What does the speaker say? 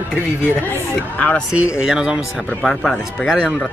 Viviera así. Ahora sí, ya nos vamos a preparar para despegar ya en un ratito.